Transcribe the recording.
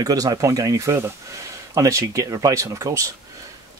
Good, there's no point going any further, unless you get a replacement, of course.